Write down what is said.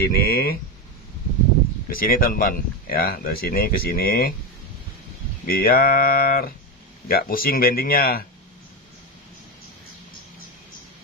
Sini ke sini teman-teman ya, dari sini ke sini biar nggak pusing bendingnya.